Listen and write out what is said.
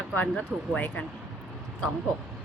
ก่อนก็ถูกหวยกัน26